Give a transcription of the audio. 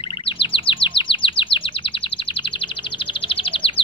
(no speech)